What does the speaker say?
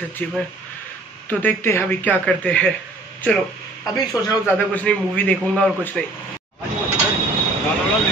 सच्ची में। तो देखते हैं अभी क्या करते हैं। चलो अभी सोच रहा हूँ ज़्यादा कुछ नहीं, मूवी देखूंगा और कुछ नहीं।